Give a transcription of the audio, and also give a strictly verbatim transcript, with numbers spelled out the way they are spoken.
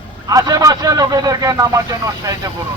আশেপাশে লোকেদেরকে নামার জন্য উৎসাহিত করুন।